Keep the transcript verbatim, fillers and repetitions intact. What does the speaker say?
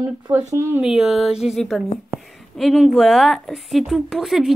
Autre poisson, mais euh, je les ai pas mis. Et donc voilà, c'est tout pour cette vidéo.